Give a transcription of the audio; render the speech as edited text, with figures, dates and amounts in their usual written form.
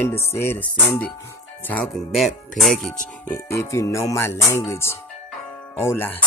Said to send it. Talking about package. And if you know my language, hola.